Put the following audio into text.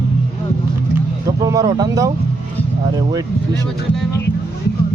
Topple মারো, টান দাও। আরে ওয়েট বেশি।